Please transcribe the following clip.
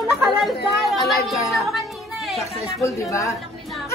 Nakalive tayo. Alive ka. Kanina eh. Successful, di ba?